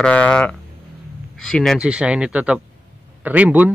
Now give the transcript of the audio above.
Sinensisnya ini tetap rimbun.